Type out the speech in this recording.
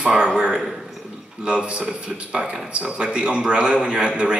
Far where love sort of flips back on itself. Like the umbrella when you're out in the rain.